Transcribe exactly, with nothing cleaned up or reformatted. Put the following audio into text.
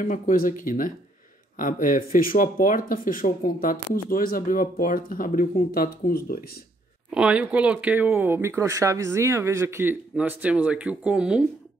Mesma coisa aqui, né? A, é, fechou a porta, fechou o contato com os dois, abriu a porta, abriu o contato com os dois. Ó, aí eu coloquei o microchavezinha, veja que nós temos aqui o comum.